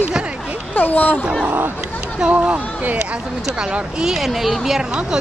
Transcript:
Dicen aquí? Que hace mucho calor. Y en el invierno todo